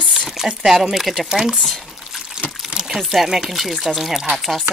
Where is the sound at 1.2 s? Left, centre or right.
Centre.